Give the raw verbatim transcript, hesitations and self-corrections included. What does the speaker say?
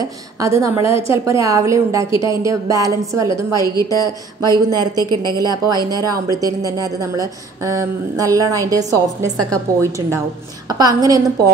അത് നമ്മൾ ചിലപ്പോൾ രാവിലെ ഉണ്ടാക്കിയിട്ട് അതിന്റെ ബാലൻസ് വല്ലതും വൈകിട്ട് വൈകുന്നേരത്തേക്ക് ഉണ്ടെങ്കിൽ അപ്പോൾ വൈകുന്നേരം ആകുമ്പോഴത്തേനും തന്നെ അത് നമ്മൾ നല്ലോണം അതിന്റെ സോഫ്റ്റ്നെസ് ഒക്കെ പോയിട്ടുണ്ടാവും. അപ്പോൾ അങ്ങനെയൊന്നും പോ.